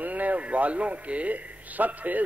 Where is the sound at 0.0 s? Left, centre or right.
Right.